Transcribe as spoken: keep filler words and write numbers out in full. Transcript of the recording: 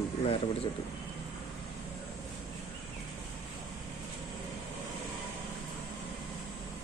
നേരെ പിടിച്ചിട്ട്.